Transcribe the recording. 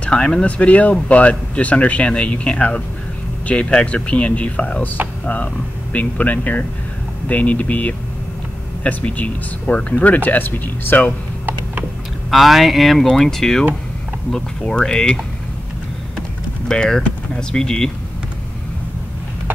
Time in this video, but just understand that you can't have JPEGs or PNG files being put in here. They need to be SVGs or converted to SVG. So I am going to look for a bear SVG.